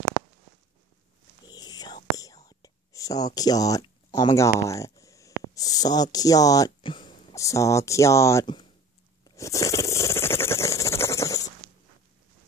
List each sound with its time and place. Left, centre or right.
1.4 s a sound: centre
2.1 s whispering: centre
5.5 s speech: centre
9.2 s scrape: centre